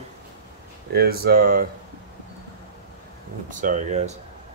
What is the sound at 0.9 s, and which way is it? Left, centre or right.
Speech, right.